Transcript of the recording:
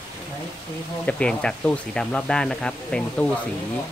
จะเปลี่ยนจากตู้สีดำรอบด้านนะครับ เป็นตู้สี